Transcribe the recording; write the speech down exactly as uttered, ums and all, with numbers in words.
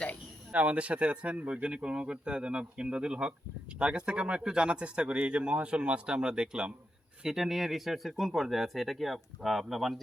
আমাদের সাথে আছেন বৈজ্ঞানিক কর্মকর্তা জনাব ইমদাদুল হক। তার কাছ থেকে আমরা একটু জানার চেষ্টা করি, এই যে মহাশোল মাছটা আমরা দেখলাম, এটা নিয়ে রিসার্চের কোন পর্যায়ে আছে? এটা কি আপ- আপনার বাণিজ্যিক?